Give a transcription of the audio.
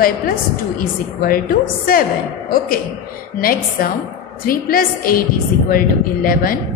Plus 2 is equal to 7. Okay. Next sum, 3 plus 8 is equal to 11.